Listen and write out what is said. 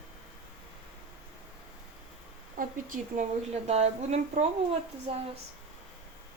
Апетитно виглядає. Будемо пробувати зараз.